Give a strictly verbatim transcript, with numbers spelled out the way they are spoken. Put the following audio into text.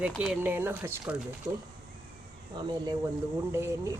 ಇದಕ್ಕೆ ಎಣ್ಣೆಯನ್ನು ಹಚ್ಕೊಳ್ಬೇಕು. ಆಮೇಲೆ ಒಂದು ಉಂಡೆಯನ್ನು.